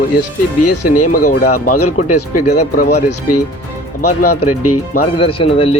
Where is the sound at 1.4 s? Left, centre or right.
Left.